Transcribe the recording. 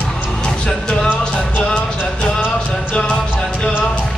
J'adore, j'adore, j'adore, j'adore, j'adore.